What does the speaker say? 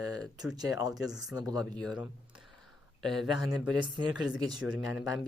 Türkçe altyazısını bulabiliyorum. Ve hani böyle sinir krizi geçiriyorum. Yani ben.